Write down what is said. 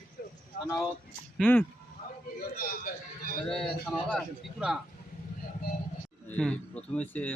প্রথমে হচ্ছে।